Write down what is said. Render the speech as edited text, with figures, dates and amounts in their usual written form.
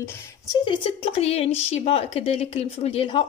تطلق لي يعني الشيبة كذلك المفعول ديالها.